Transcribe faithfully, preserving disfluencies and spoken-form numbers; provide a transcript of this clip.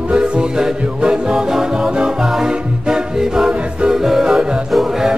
There's no, no, no, nobody can leave our.